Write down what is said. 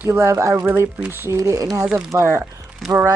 You, love. I really appreciate it. And it has a variety.